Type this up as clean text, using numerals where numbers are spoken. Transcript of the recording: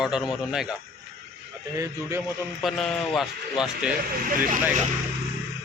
ऑर्डरमधून नाही का. आता हे जुडिओमधून पण वाचते ट्रिप नाही का.